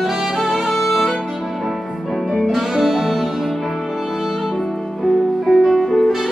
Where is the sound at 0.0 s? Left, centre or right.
Centre.